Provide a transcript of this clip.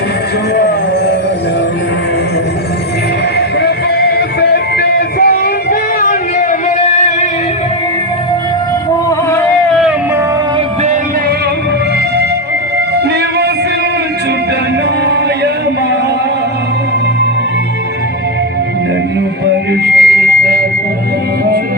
కృపా సత్య సంపూర్ణమై మా మధ్యలో నివసించుట న్యాయమా? నన్ను పరిశుద్ధ.